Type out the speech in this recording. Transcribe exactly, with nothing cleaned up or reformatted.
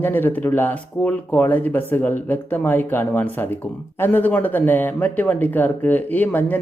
നിറത്തിലുള്ള school, college ബസ്സുകൾ വ്യക്തമായി കാണുവാൻ സാധിക്കും എന്നതുകൊണ്ട് തന്നെ മറ്റു വണ്ടിക്കാർക്ക് ഈ മഞ്ഞ.